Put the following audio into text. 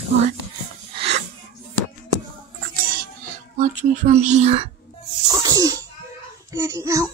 One. Okay, watch me from here. Okay, getting out.